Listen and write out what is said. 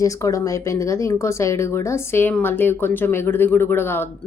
చేసుకోవడం అయిపోయింది కదా. ఇంకో సైడ్ కూడా సేమ్ మళ్ళీ కొంచెం ఎగుడు దిగుడు కూడా.